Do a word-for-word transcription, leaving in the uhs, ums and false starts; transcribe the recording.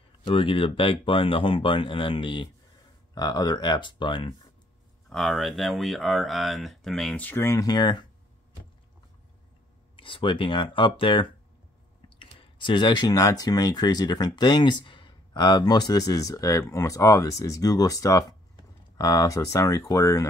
It will give you the back button, the home button, and then the uh, other apps button. All right, then we are on the main screen here. Swiping on up there. So there's actually not too many crazy different things. Uh, most of this is, uh, almost all of this is Google stuff. Uh, so sound recorder and